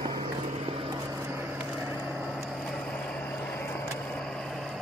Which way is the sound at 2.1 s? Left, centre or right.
Centre.